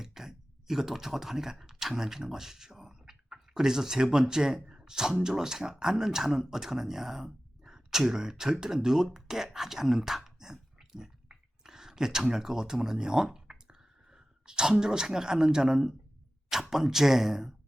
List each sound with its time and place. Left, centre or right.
0.0 s speech: centre
13.5 s a sound: centre
16.5 s speech: centre